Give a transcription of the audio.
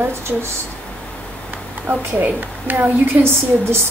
Let's just... Okay, now you can see this.